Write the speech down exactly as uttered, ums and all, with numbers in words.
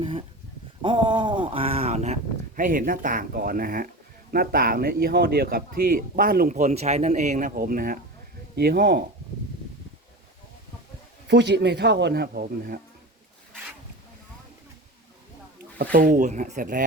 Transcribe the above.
นะฮะ อ๋ออ้าวนะฮะให้เห็นหน้าต่างก่อนนะฮะ หน้าต่างเนี่ยยี่ห้อเดียวกับที่บ้านลุงพลใช้นั่นเองนะผมนะฮะ ยี่ห้อ ฟูจิเมทัลนะครับผมนะฮะ ประตูนะฮะเสร็จแล้ว